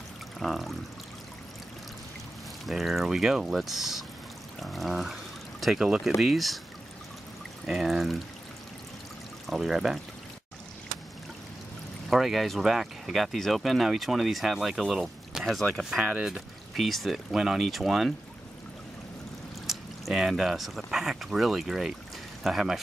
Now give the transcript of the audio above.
There we go. Let's take a look at these, and I'll be right back. Alright guys, we're back. I got these open. Now each one of these had like a little, has like a padded piece that went on each one. And so they're packed really great. I have my